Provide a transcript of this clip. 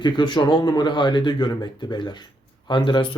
Kicker şu an 10 numara halde görünmekte beyler. Hande.